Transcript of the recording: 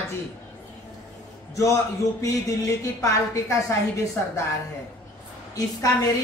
जी, जो यूपी दिल्ली की पार्टी का साहिब सरदार है, इसका मेरी।